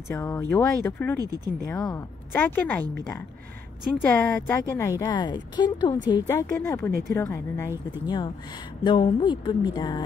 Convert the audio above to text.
요 아이도 플로리디티인데요. 작은 아이입니다. 진짜 작은 아이라 캔통 제일 작은 화분에 들어가는 아이거든요. 너무 이쁩니다.